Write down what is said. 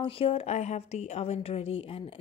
Now here I have the oven ready and